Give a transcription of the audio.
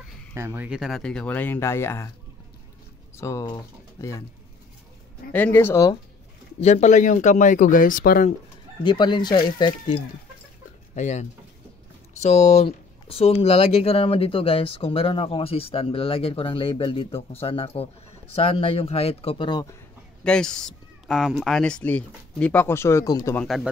Ayan, makikita natin guys, wala yung daya ha. So, ayan. Ayan guys, oh. Diyan pala yung kamay ko guys, parang di pa rin siya effective. Ayan. So, soon lalagyan ko na naman dito guys. Kung meron akong assistant, lalagyan ko ng label dito kung saan na yung height ko. Pero guys, honestly, di pa ako sure kung tumangkad ba.